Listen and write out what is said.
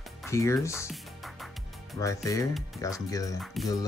Piers right there. You guys can get a good look.